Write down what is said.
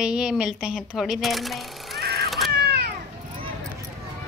ये मिलते हैं थोड़ी देर में।